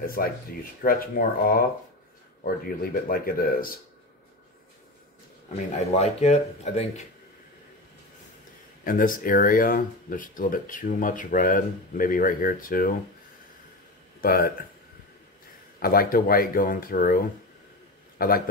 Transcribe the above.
It's like, do you stretch more off or do you leave it like it is? I mean, I like it. I think in this area, there's a little bit too much red, maybe right here too. But I like the white going through. I like